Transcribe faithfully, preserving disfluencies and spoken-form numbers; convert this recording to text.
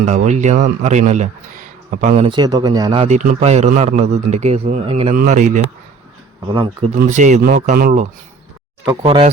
ഉണ്ടാവോ ഇല്ലയെന്ന് അറിയണല്ലോ. അപ്പോൾ അങ്ങനെ ചെയ്ത് നോക്കാം. ഞാൻ ആദ്യമായിട്ടാണ് പയറ് നടണത്. ഇതിന്റെ കേസ് എങ്ങനെയാണെന്ന് അറിയില്ല. അപ്പോൾ നമുക്കിതൊന്ന് ചെയ്ത് നോക്കാന്നുള്ളൂ. ഇപ്പോൾ കുറേ.